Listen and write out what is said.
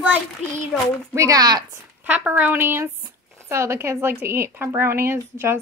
Like beetles. We got pepperonis. So the kids like to eat pepperonis just